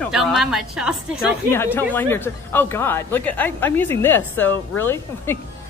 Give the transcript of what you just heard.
Don't mind my chopsticks. Don't mind your. Oh God, look! I'm using this, so really?